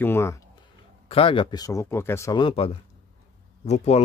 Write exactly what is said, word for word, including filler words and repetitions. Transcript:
Uma carga, pessoal. Vou colocar essa lâmpada. Vou pôr a